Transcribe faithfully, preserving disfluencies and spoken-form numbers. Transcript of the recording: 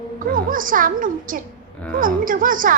เขาบอกว่าสามหนึ่งเจ็ด อ๋อ ข้างหลังมีแต่ว่าสาม